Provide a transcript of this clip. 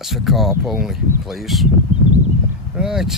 That's for carp only, please. Right.